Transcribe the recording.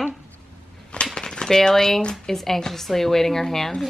Bailey is anxiously awaiting her hand.